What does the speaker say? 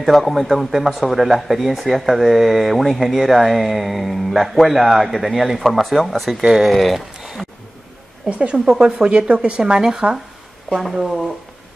Te va a comentar un tema sobre la experiencia esta de una ingeniera en la escuela que tenía la información, así que. Este es un poco el folleto que se maneja cuando.